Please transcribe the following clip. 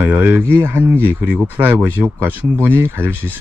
열기, 한기 그리고 프라이버시 효과 충분히 가질 수 있습니다.